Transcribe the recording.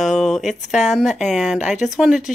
It's Femme, and I just wanted to